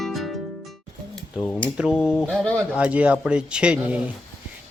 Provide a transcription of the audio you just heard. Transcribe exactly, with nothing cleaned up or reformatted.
તો મિત્રો, આજે આપણે છે ને.